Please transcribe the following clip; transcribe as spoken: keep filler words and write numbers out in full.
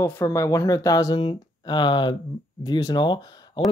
For my one hundred thousand uh, views in all, I wanna